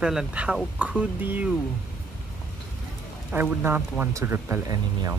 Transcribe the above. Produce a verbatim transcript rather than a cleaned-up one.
Repellent, how could you? I would not want to repel any meow.